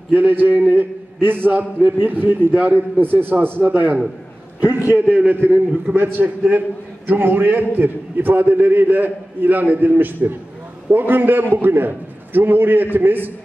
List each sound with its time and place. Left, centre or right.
0.1 s a man's voice: right
5.5 s a man's voice: right